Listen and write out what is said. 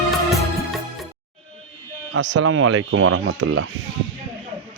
আসসালামু আলাইকুম রহমতুল্লাহ।